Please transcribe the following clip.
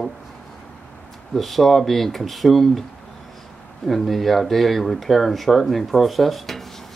The saw being consumed in the daily repair and sharpening process.